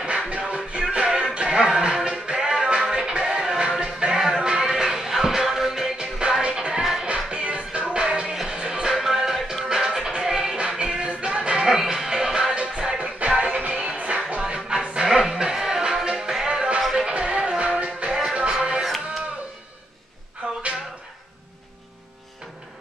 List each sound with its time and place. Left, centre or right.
0.5 s music: right
6.8 s music: centre
7.2 s music: right
11.6 s music: centre
13.0 s music: right
20.4 s a sound: right